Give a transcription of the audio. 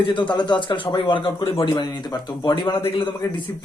যেত তাহলে তো আজকাল সবাই ওয়ার্কআউট করে বডি বানিয়ে নিতে পারতো। বডি বানাতে গেলে তোমাকে ডিসিপ্লিন।